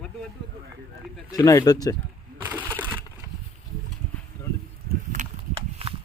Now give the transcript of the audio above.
చిన్న ఇటు వచ్చే.